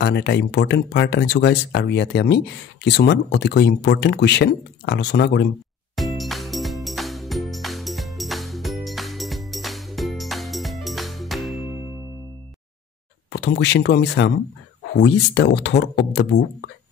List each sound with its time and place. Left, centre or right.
0.0 s speech: left
5.9 s music: centre
13.3 s speech: left